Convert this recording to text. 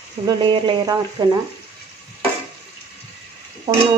இவ்வளோ லேயர் லேயராக இருக்குன்னு. ஒன்று.